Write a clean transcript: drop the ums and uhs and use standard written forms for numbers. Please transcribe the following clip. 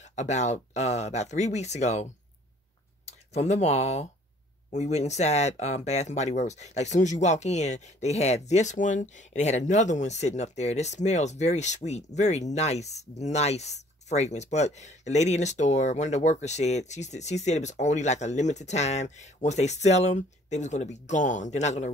About 3 weeks ago from the mall. When we went inside Bath and Body Works, like as soon as you walk in, they had this one and they had another one sitting up there. This smells very sweet, very nice, nice fragrance. But the lady in the store, one of the workers said, she said it was only like a limited time. Once they sell them, they was going to be gone. They're not going to